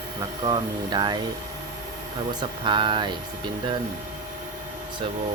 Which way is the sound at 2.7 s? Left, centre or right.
Centre.